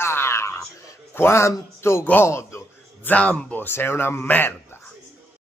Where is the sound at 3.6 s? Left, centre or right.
Left.